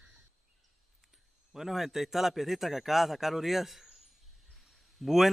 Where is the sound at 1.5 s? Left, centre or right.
Centre.